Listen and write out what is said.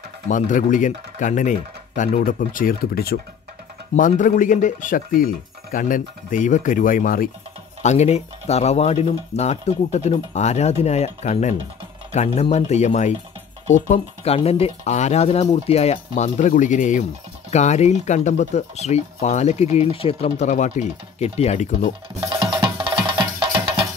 മന്ത്രഗുളികൻ കണ്ണനെ തന്നോടൊപ്പം ചേർത്തു പിടിച്ചു. മന്ത്രഗുളികന്റെ ശക്തിയിൽ കണ്ണൻ ദൈവക്കരുവായി മാറി. അങ്ങനെ തറവാടിനും നാട്ടുകൂട്ടത്തിനും ആരാധനായ കണ്ണൻ കണ്ണമ്മാൻ തെയ്യമായി. ഒപ്പം കണ്ണന്റെ ആരാധനാമൂർത്തിയായ മന്ത്രഗുളികനെയും കാരയിൽ കണ്ടമ്പത്ത് ശ്രീ പാലക്ക് കീഴിൽ ക്ഷേത്രം തറവാട്ടിൽ കെട്ടിയാടിക്കുന്നു.